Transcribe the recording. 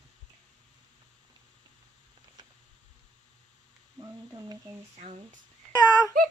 Mommy, don't make any sounds. Yeah.